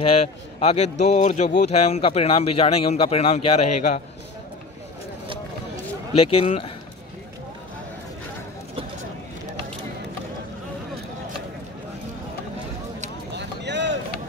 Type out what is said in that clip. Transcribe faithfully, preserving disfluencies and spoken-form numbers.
है। आगे दो और जो बूथ हैं उनका परिणाम भी जानेंगे, उनका परिणाम क्या रहेगा। लेकिन।